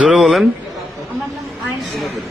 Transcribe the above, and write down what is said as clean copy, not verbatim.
জোরে বলেন। আমার নাম আয়েশা।